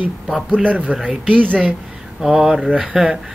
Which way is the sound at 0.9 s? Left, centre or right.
Centre.